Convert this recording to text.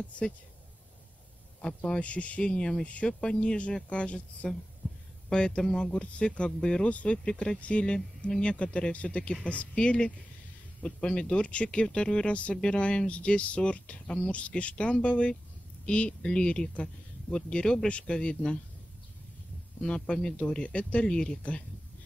А по ощущениям еще пониже, кажется. Поэтому огурцы как бы и рост свой прекратили. Но некоторые все-таки поспели. Вот помидорчики второй раз собираем. Здесь сорт амурский штамбовый и лирика. Вот где ребрышко видно на помидоре, это лирика.